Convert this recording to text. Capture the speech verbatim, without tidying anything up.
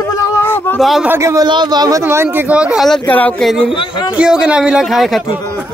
बाबा के बोला, बाबा तो मान के को हालत खराब कर दी, क्यों के ना मिला खाए खातिर।